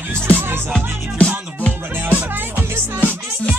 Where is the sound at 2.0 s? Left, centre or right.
Right.